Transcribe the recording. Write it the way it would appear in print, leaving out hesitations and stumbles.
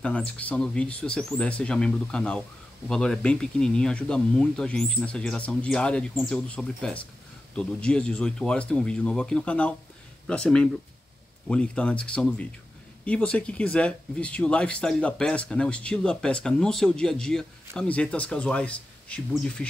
Tá na descrição do vídeo. Se você puder, seja membro do canal. O valor é bem pequenininho, ajuda muito a gente nessa geração diária de conteúdo sobre pesca. Todo dia às 18 horas tem um vídeo novo aqui no canal. Para ser membro, o link está na descrição do vídeo. E você que quiser vestir o lifestyle da pesca, né, o estilo da pesca no seu dia a dia, camisetas casuais, Chibud Fish.